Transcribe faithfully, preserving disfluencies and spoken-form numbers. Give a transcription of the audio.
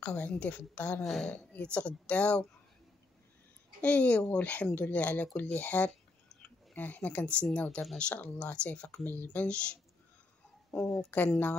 بقاو عندي في الدار يتغداو. ايوا والحمد لله على كل حال. إحنا كنتسناو دابا ان شاء الله تيفيق من البنج. وكان.